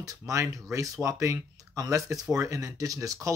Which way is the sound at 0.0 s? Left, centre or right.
Right.